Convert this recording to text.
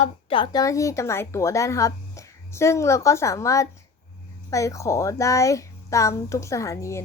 จากเจ้าหน้าที่จำหน่ายตั๋วได้นะครับ ซึ่งเราก็สามารถ ไปขอได้ตามทุกสถานี